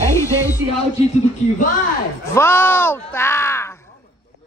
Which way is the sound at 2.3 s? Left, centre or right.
Centre.